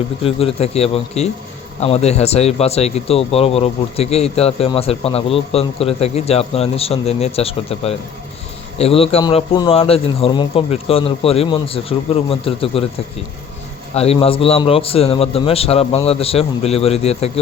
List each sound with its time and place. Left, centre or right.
0.2 s speech: left
13.9 s speech: left